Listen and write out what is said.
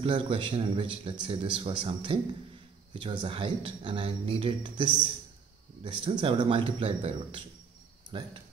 Simpler question in which, let's say this was something which was a height and I needed this distance, I would have multiplied by root 3, right?